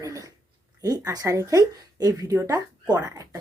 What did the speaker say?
এই আশা রেখেই এই ভিডিওটা করা একটা।